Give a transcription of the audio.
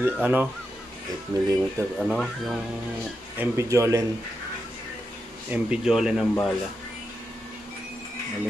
Ano? 8 mm, ano, yung MP Jolen. MP Jolen ang bala.